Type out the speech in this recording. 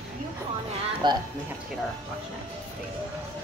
But we have to get our auction app.